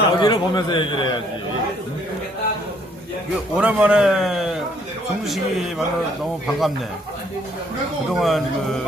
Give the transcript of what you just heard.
여기를 보면서 얘기를 해야지. 이게 오랜만에 종식이 만나 너무 반갑네. 그동안 그.